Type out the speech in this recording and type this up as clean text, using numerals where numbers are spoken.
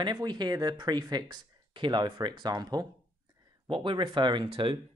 Whenever we hear the prefix kilo, for example, what we're referring to